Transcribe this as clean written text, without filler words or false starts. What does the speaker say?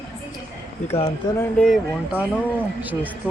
ఇక అంతేనండి, ఉంటాను. చూస్తూ.